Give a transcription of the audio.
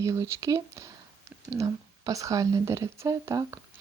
Гілочки, нам пасхальне деревце, так.